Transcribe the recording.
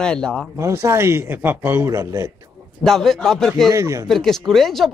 Ma lo sai, e fa paura a letto. Davvero? Ma perché, perché scureggia?